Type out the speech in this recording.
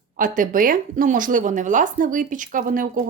АТБ, ну, можливо, не власна випічка, вони у кого.